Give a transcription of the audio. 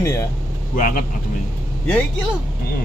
Ini ya. Banget ademnya. Ya iki lho.